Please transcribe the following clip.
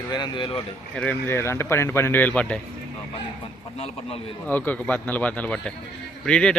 28,000 పడ్డాయి. 28,000 అంటే 12 12,000 పడ్డాయి. 12 14 14 వేలు. ఓకే, 14 14 పడ్డాయి. బ్రీడ్?